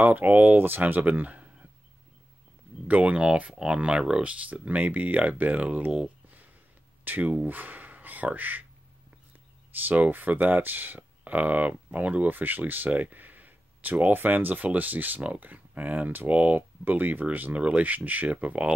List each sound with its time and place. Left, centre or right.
0.0 s speech: right
2.9 s speech: right
6.0 s a sound: right
7.1 s speech: right
9.7 s speech: right